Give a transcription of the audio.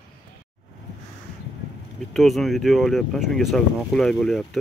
Bitta o'zim video olyapman, shunga sal noqulay bo'lyapti.